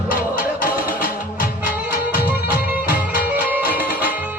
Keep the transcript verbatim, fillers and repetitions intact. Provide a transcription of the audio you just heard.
(no speech)